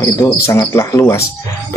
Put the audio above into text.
Itu sangatlah luas.